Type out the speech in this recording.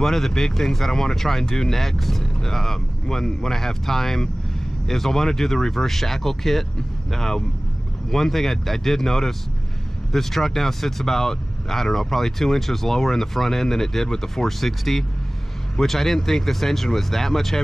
One of the big things that I want to try and do next, when I have time, is I want to do the reverse shackle kit. One thing I did notice, this truck now sits about, I don't know, probably 2 inches lower in the front end than it did with the 460, which I didn't think this engine was that much heavier.